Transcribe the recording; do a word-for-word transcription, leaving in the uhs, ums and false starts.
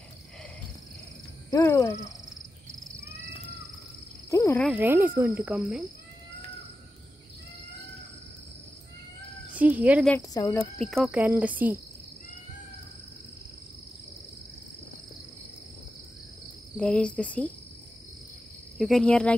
I think rain is going to come, man. See, hear that sound of peacock and the sea. There is the sea. You can hear like.